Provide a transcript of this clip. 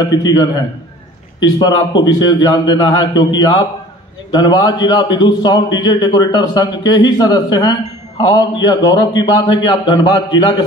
अतिथिगण हैं, इस पर आपको विशेष ध्यान देना है, क्योंकि आप धनबाद जिला विद्युत sound DJ decorator संघ के ही सदस्य हैं और यह गौरव की बात है कि आप धनबाद जिला के।